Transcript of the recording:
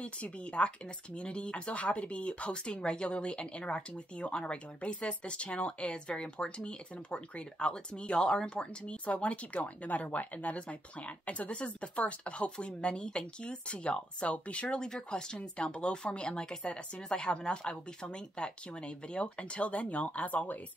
To be back in this community. I'm so happy to be posting regularly and interacting with you on a regular basis. This channel is very important to me. It's an important creative outlet to me. Y'all are important to me. So I want to keep going no matter what. And that is my plan. And so this is the first of hopefully many thank yous to y'all. So be sure to leave your questions down below for me. And like I said, as soon as I have enough, I will be filming that Q&A video. Until then, y'all, as always,